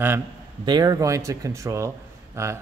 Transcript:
They are going to control.